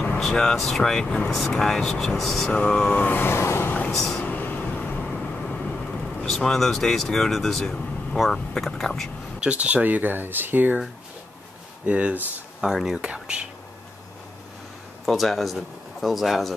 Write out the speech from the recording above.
Just right, and the sky's just so nice. Just one of those days to go to the zoo or pick up a couch. Just to show you guys, here is our new couch. Folds out as a